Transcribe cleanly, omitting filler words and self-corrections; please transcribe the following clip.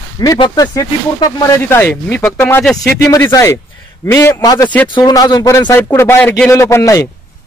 मी फक्त शेतीपुरताच मर्यादित आहे. मी फक्त माझ्या शेतीमध्येच आहे. मी माझं शेत सोडून अजूनपर्यंत साहेब कुठे बाहेर गेलेलो पण नाही.